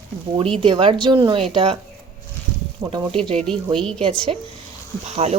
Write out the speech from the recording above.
বড়ি দেওয়ার জন্য এটা মোটামুটি রেডি হয়েই গেছে। ভালো।